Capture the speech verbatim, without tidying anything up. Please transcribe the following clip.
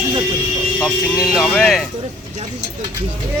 সব চিংড়ি নিলে হবে? তোরে যা দিছিস তোর।